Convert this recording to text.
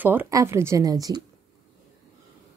For average energy.